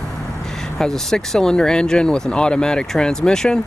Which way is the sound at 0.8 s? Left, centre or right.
Centre.